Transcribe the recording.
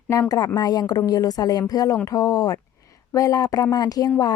นำกลับมายังกรุงเยรูซาเล็มเพื่อลงโทษ เวลาประมาณเที่ยงว